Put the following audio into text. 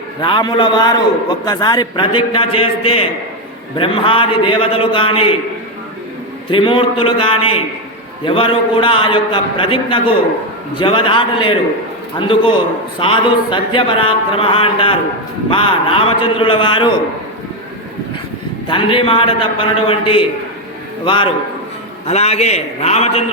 రాముల వారు ఒక్కసారి ప్రతిజ్ఞ చేస్తే బ్రహ్మాది దేవతలు కానీ త్రిమూర్తులు కానీ ఎవరు కూడా ఆ యొక్క ప్రతిజ్ఞకు జవదాటలేరు. అందుకు సాధు సత్యపరాక్రమ అంటారు. మా రామచంద్రుల వారు తండ్రి మాట తప్పనటువంటి వారు. అలాగే రామచంద్రుల.